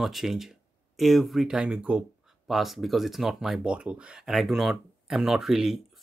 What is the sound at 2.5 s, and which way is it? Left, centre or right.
Speech, centre.